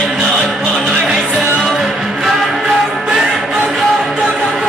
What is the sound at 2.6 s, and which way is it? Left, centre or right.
Music, centre.